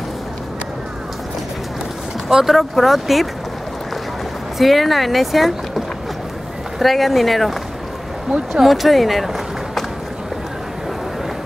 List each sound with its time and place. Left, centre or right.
2.2 s speech: centre
4.6 s speech: centre
8.3 s speech: centre
8.6 s speech: centre